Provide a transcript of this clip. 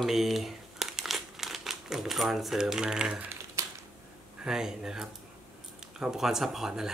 มี อุปกรณ์เสริมมา ให้นะครับ ก็อุปกรณ์ support นั่นแหละ